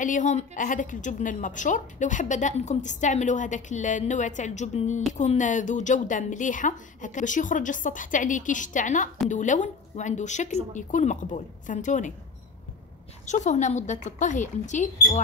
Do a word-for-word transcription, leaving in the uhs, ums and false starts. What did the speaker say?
عليهم هذاك الجبن المبشور. لو حبذا انكم تستعملوا هذاك النوع تاع الجبن اللي يكون ذو جوده مليحة هكا باش يخرج السطح تاع les quiches تاعنا عنده لون وعنده شكل يكون مقبول، فهمتوني؟ شوفوا هنا مده الطهي انتي.